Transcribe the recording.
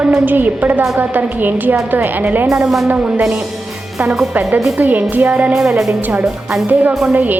నుంచి ఇప్పటిదాకా తనకి ఎన్టీఆర్తో ఎనలేని అనుబంధం ఉందని, తనకు పెద్ద దిక్కు ఎన్టీఆర్ అనే వెల్లడించాడు. అంతేకాకుండా.